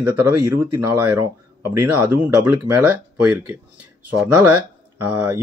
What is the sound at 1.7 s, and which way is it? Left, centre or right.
Speech, right.